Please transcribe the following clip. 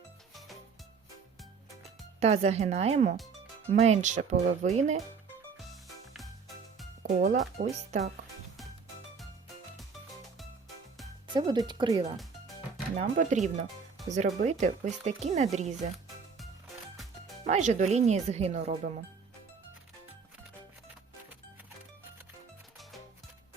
Та загинаємо менше половини кола ось так. Це будуть крила. Нам потрібно зробити ось такі надрізи. Майже до лінії згину робимо.